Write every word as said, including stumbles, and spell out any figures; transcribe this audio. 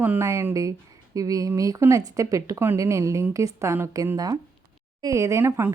ఉన్నాయండి ఇవి. మీకు నచ్చితే పెట్టుకోండి, నేను లింక్ ఇస్తాను కింద. ఏదైనా ఫంక్షన్.